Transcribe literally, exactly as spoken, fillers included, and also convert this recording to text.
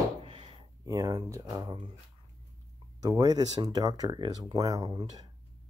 And um, the way this inductor is wound.